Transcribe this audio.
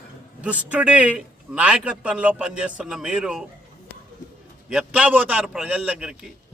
దుష్టుడి నాయకత్వంలో పనిచేస్తున్న మీరు ఎట్లా పోతారు ప్రజల దగ్గరికి?